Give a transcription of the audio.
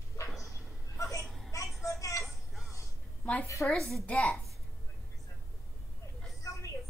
Okay, thanks, Lucas. My first death. It's only a